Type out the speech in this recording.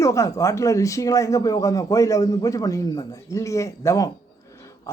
உட்காந்து காட்டில் ரிஷிகளாக எங்கே போய் உட்காந்தாங்க? கோயிலில் வந்து பூஜை பண்ணிட்டு இருந்தாங்க இல்லையே, தவம்.